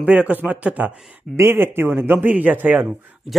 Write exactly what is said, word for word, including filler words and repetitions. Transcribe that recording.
ગંભીર અકસ્માત થતાં બે વ્યક્તિઓને ગંભીર ઈજા થયાનું.